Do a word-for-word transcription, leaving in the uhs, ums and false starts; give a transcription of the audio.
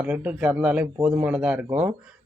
Litre கறந்தாலே போதுமானதாக இருக்கும்.